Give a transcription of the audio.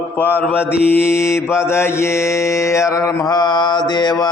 பார்வதி பதையே ஹர மகாதேவா.